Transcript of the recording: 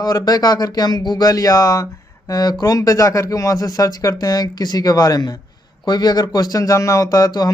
और बैक आकर के हम गूगल या क्रोम पे जा कर के वहाँ से सर्च करते हैं किसी के बारे में। कोई भी अगर क्वेश्चन जानना होता है तो हम।